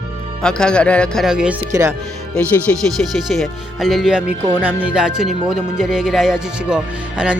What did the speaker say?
아카가라카라 웨스키라 웨시시시시시시. 할렐루야. 믿고 원합니다. 주님 모든 문제를 해결하여 주시고 하나님.